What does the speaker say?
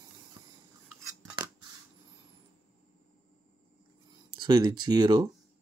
So ఇది 0.